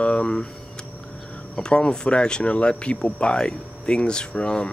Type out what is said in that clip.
A problem with Footaction and let people buy things for